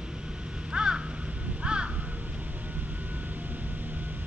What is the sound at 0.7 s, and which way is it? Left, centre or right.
Crow, centre.